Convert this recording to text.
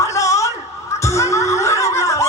โลน